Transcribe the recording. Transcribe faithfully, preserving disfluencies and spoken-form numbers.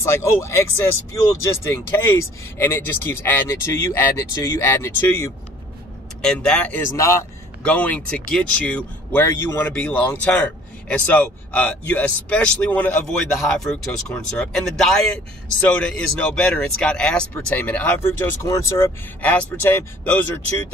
Like, oh, excess fuel just in case, and it just keeps adding it to you, adding it to you, adding it to you. And that is not going to get you where you want to be long term. And so uh, you especially want to avoid the high fructose corn syrup. And the diet soda is no better. It's got aspartame in it. High fructose corn syrup, aspartame, those are two